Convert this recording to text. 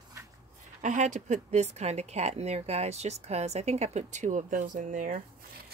I had to put this kind of cat in there, guys, just because. I think I put two of those in there.